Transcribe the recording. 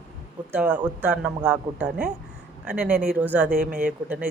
ఉత్త ఉత్త అన్నం కాకుండానే. కానీ నేను ఈరోజు అదేమి వేయకుండానే.